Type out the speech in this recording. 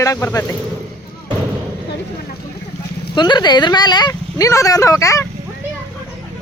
ಇಡಕ್ ಬರ್ತೈತಿ. ಕುಂದ್ರದೆ ಇದ್ರ ಮೇಲೆ ನೀನು ಓದ್ಕೊಂಡ್ ಹೋಗಕ.